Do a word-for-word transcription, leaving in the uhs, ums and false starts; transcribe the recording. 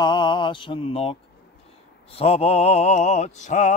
Szabadság.